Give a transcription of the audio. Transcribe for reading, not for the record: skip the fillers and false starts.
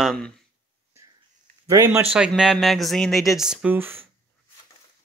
Very much like Mad Magazine, they did spoof.